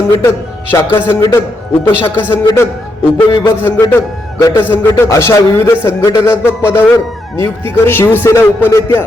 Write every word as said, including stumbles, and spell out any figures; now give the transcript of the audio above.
संघटक, शाखा संघटक, उपशाखा संघटक, उपविभाग संघटक, गट संघटक अशा विविध संघटनात्मक पदावर नियुक्ती करीत शिवसेना उपनेत्या.